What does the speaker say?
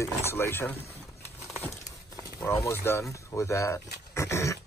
Insulation. We're almost done with that.